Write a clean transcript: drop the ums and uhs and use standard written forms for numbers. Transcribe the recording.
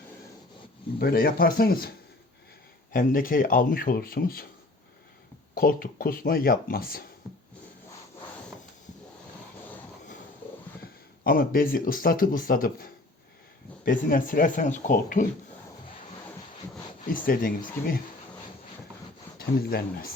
Böyle yaparsanız hem lekeyi almış olursunuz. Koltuk kusma yapmaz. Ama bezi ıslatıp ıslatıp bezine silerseniz koltuğu istediğiniz gibi temizlenmez.